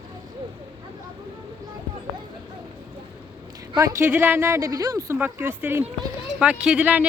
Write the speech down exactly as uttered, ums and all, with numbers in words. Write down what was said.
Bak kediler nerede biliyor musun? Bak göstereyim. Bak kediler.